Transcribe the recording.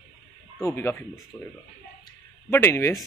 तो वो भी काफ़ी मस्त होएगा। But anyways.